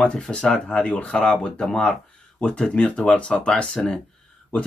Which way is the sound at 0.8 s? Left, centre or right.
Left.